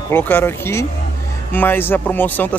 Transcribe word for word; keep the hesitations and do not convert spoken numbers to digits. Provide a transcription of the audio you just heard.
Colocaram aqui, mas a promoção tá